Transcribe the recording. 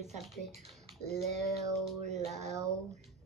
Sape Leo Lao.